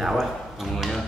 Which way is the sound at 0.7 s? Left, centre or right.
Centre.